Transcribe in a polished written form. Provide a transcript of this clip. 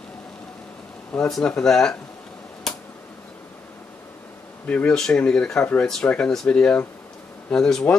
Well, that's enough of that. It'd be a real shame to get a copyright strike on this video. Now there's one